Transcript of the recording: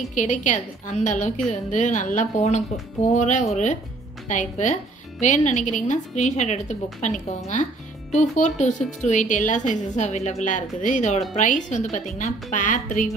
கிடைக்காது. அந்த அளவுக்கு இது வந்து நல்லா போகிற ஒரு டைப்பு. வேணும்னு நினைக்கிறீங்கன்னா ஸ்க்ரீன்ஷாட் எடுத்து புக் பண்ணிக்கோங்க. 24, 26, 28 எல்லா சைஸஸும் அவைலபிளாக இருக்குது. இதோட ப்ரைஸ் வந்து பார்த்திங்கன்னா பேர் 3.